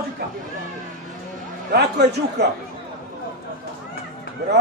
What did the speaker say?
Tako je, Đuka.